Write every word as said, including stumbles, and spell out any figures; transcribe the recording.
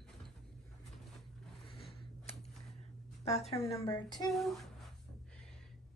Bathroom number two.